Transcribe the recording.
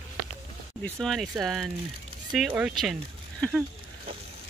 This one is an sea urchin.